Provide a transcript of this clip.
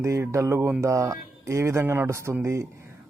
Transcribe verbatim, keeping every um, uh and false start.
డల్లుగా ఉందా, ఏ విధంగా నడుస్తుంది.